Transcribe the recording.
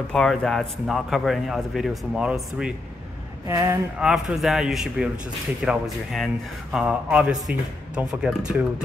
Part that's not covered in any other videos for Model 3. And after that, you should be able to just take it out with your hand. Obviously, don't forget to